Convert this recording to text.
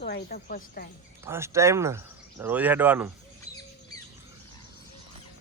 તો આવી તો first time. First time ને રોજ હેડવાનું.